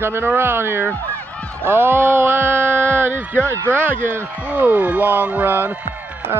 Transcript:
Coming around here. Oh, and he's got dragging. Ooh, long run.